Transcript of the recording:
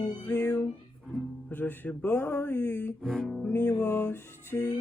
Mówił, że się boi miłości.